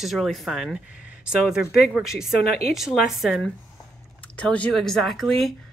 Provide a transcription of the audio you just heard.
Is really fun. So they're big worksheets. So now each lesson tells you exactly